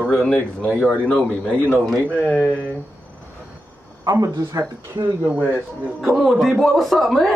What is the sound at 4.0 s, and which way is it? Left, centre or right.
Speech, right.